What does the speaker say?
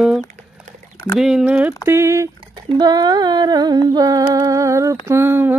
बिनती बारंबार।